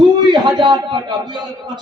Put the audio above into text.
2000 টাকা, 2000।